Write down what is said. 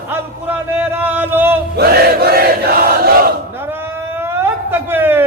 আল কোরআনের আলো ঘরে ঘরে জালো। নারায়ে তাকবীর।